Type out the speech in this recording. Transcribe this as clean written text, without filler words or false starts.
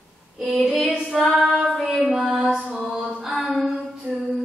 It is love we must hold on to.